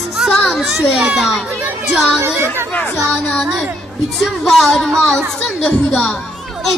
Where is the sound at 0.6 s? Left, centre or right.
Centre.